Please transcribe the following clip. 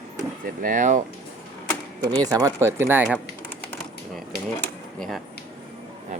เสร็จแล้ว ตัวนี้สามารถเปิดขึ้นได้ครับ นี่ตัวนี้นี่ฮะ